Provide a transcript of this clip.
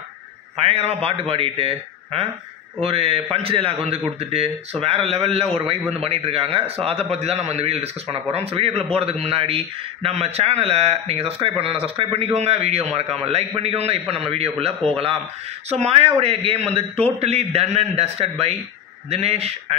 பயங்கரமாக பாட்டு பாடிட்டு ஒரு பஞ்ச் டைலாக் வந்து கொடுத்துட்டு, ஸோ வேறு லெவலில் ஒரு வைப் வந்து பண்ணிட்டு இருக்காங்க. ஸோ அதை பற்றி தான் நம்ம இந்த வீடியோ டிஸ்கஸ் பண்ண போகிறோம். ஸோ வீடியோக்குள்ளே போகிறதுக்கு முன்னாடி நம்ம சேனலை நீங்கள் சப்ஸ்கிரைப் பண்ணலன்னா சப்ஸ்கிரைப் பண்ணிக்கோங்க, வீடியோ மறக்காமல் லைக் பண்ணிக்கோங்க. இப்போ நம்ம வீடியோக்குள்ளே போகலாம். ஸோ மாயாவுடைய கேம் வந்து totally done and dusted by Dinesh.